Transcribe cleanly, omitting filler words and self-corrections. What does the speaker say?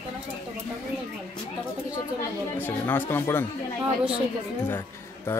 সত্য কথা বললেই ভালো, মিথ্যা কথা কিসের জন্য বলবো? আচ্ছা, নামাজ কালাম পড়েন? হ্যাঁ, অবশ্যই করি। যাক, তা।